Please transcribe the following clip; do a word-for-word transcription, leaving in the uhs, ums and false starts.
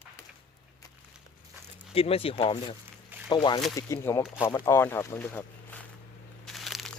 กลิ่นมันสิหอมเด้อครับผักหวานมันสิกลิ่นหอมหอมมันอ่อนครับเบิ่งดูครับ